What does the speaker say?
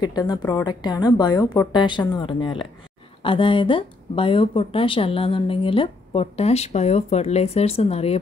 കിട്ടുന്ന പ്രോഡക്റ്റാണ് bio potash എന്ന് പറഞ്ഞാൽ. അതായത് ബയോ പൊട്ടാഷ് അല്ലാന്നുണ്ടെങ്കിൽ potash bio fertilisers.